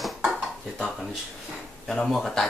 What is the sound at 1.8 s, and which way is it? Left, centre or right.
Speech, centre.